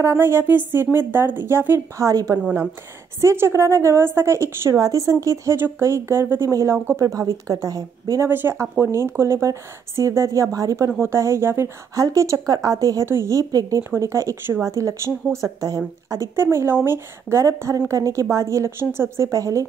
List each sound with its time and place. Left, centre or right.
0.0 s speech: right
2.0 s speech: right
3.2 s a woman's voice: right
8.3 s a woman's voice: right
13.8 s a woman's voice: right